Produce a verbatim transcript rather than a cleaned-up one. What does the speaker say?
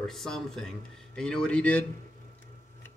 Or something. And you know what he did?